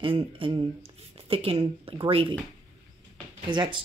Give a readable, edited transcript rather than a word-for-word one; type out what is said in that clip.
and thicken gravy, because that's